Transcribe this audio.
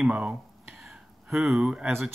Nemo, who, as a